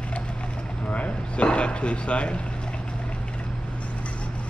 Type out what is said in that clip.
All right, set that to the side.